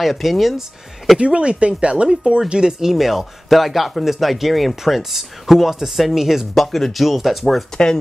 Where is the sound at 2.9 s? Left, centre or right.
Centre.